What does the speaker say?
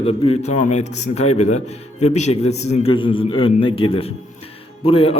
Da büyü tamamen etkisini kaybeder ve bir şekilde sizin gözünüzün önüne gelir. Buraya